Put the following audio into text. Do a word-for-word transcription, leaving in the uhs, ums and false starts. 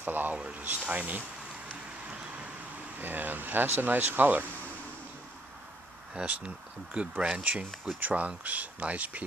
Flowers is tiny and has a nice color. Has good branching, good trunks, nice.